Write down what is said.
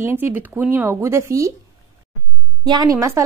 اللي انت بتكوني موجودة فيه. يعني مثلا.